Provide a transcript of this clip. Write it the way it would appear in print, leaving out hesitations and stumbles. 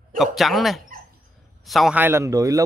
Cọc trắng này. Sau hai lần đổi lông.